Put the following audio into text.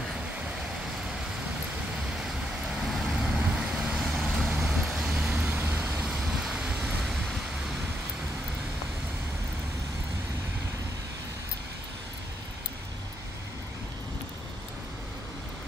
(no speech)